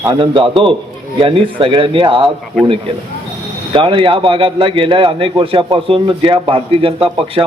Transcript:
आनंद जाधव यांनी सगळ्यांनी आज पूर्ण केलं. कारण या भागातला गेल्या अनेक वर्षापासून ज्या भारतीय जनता पक्षा.